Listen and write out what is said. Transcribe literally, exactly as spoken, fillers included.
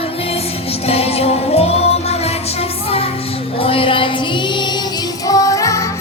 Жде його малеча вся, ой, радій, дітвора.